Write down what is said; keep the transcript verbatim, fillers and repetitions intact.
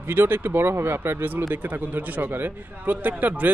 ভিডিওটা একটু বড় হবে, আপনারা ড্রেসগুলো দেখতে থাকুন ধৈর্য সহকারে। প্রত্যেকটা ড্রেস।